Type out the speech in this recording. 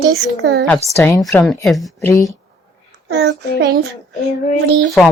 Abstain from every Form.